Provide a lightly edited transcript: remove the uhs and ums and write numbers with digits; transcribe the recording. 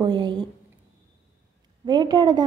పోయాయి. వేటాడదాం.